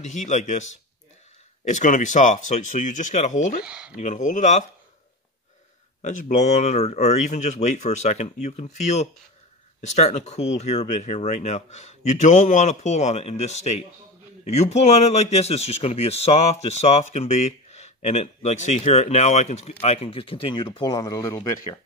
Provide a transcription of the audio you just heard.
The heat like this, it's going to be soft. So you just got to hold it. You're going to hold it off. I just blow on it, or even just wait for a second. You can feel it's starting to cool here a bit here right now. You don't want to pull on it in this state. If you pull on it like this, it's just going to be as soft as soft can be. And it, like, see here, now I can continue to pull on it a little bit here.